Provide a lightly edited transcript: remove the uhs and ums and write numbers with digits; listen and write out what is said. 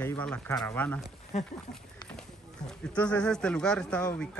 Ahí va la caravana. Entonces este lugar está ubicado.